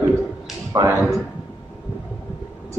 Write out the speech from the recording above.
Find.